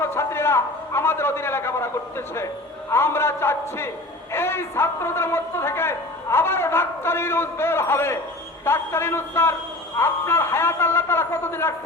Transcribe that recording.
ছাত্রীরা আমাদের অধীনে লেখাপড়া করতেছে। আমরা চাচ্ছি এই ছাত্রদের মধ্য থেকে আবারও ডাক্তার ইউনূস বের হবে। ডাক্তার ইউনূস স্যার, আপনার হায়াত আল্লাহ তাআলা কতদিন রাখছে?